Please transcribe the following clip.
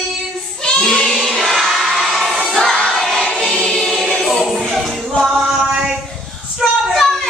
He likes strawberries. We like strawberries.